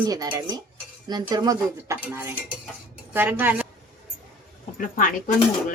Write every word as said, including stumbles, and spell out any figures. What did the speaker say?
घेणार आहे मी, नंतर मग दूध टाकणार आहे, कारण काय ना आपलं पाणी पण मुरलं.